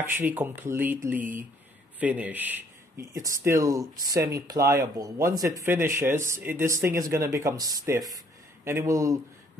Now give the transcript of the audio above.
Actually completely finish. It's still semi-pliable. Once it finishes, this thing is going to become stiff and it will